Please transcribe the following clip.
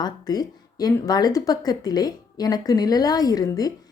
காத்து என் வலது பக்கத்திலே எனக்கு நிழலாயிருந்து.